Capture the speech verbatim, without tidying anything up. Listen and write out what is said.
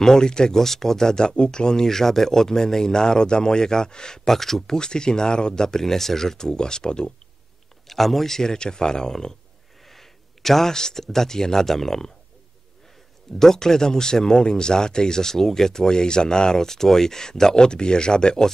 Molite Gospoda da ukloni žabe od mene i naroda mojega, pak ću pustiti narod da prinese žrtvu Gospodu. A Mojsije reče faraonu: Čast da ti je nadamnom. Dokle da mu se molim za te i za sluge tvoje i za narod tvoj, da odbije žabe od